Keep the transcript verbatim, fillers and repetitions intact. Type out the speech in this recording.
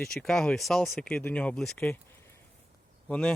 Чикаго і Салс, який до нього близький, вони.